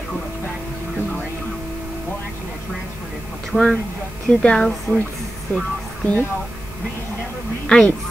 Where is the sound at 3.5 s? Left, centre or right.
Centre.